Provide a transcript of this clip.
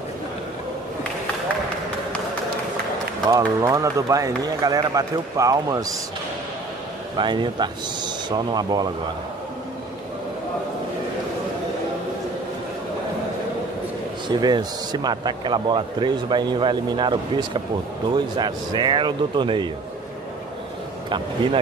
Bolona do Baianinho, a galera bateu palmas. Baianinho tá só numa bola agora. Se matar aquela bola 3, o Baianinho vai eliminar o Pisca por 2-0 do torneio. Campina.